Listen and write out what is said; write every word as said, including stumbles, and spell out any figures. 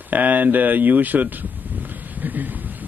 And uh, you should.